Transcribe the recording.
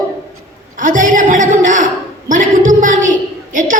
అధైర్యపడకుండా మన కుటుంబాన్ని ఎట్లా